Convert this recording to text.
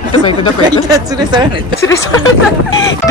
どこ行くどこ行く？連れ去られた。連れ去られた。